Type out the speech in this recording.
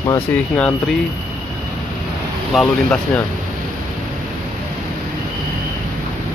Masih ngantri lalu lintasnya.